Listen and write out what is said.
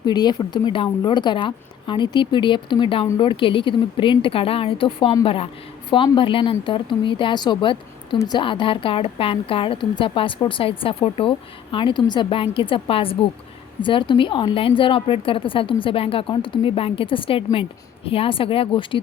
PDF तुम्ही download करा आणि ती PDF तुम्ही डाउनलोड केली की तुम्ही प्रिंट काढा आणि तो फॉर्म भरा. फॉर्म भरल्यानंतर तुम्ही त्यासोबत तुमचं आधार card, pan card, तुमचा पासपोर्ट साईजचा फोटो आणि तुमचं बँकेचं पासबुक, जर तुम्ही ऑनलाईन जर ऑपरेट करत असाल तुमचं बँक अकाउंट, तर तुम्ही बँकेचं स्टेटमेंट, ह्या सगळ्या गोष्टी.